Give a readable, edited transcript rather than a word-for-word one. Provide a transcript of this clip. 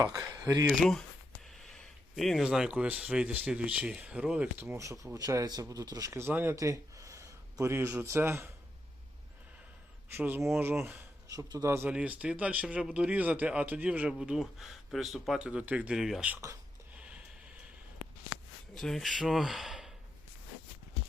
Так, ріжу. І не знаю, коли вийде слідуючий ролик, тому що, виходить, буду трошки зайнятий. Поріжу це, що зможу, щоб туди залізти. І далі вже буду різати, а тоді вже буду приступати до тих дерев'яшок. Так що.